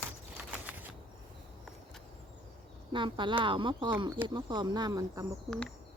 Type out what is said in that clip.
น้ำปลาร้าเอามาพร้อมเฮ็ดมาพร้อมน้ำมันตำบักหุ่ง